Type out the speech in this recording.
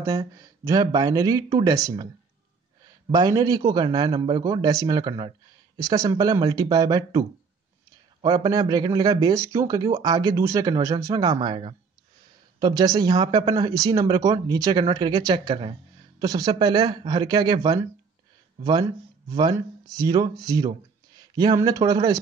हैं जो है binary to decimal. Binary को करना है नंबर को डेसिमल कन्वर्ट। इसका सिंपल है मल्टीप्लाई बाय 2, और अपने यहाँ ब्रैकेट में लिखा है बेस, क्यों? क्योंकि वो आगे दूसरे कन्वर्जन में काम आएगा। तो अब जैसे यहाँ पे अपन इसी नंबर को नीचे कन्वर्ट करके चेक कर रहे हैं, तो सबसे पहले हर के आगे 1 1 1 0 0, ये हमने थोड़ा थोड़ा।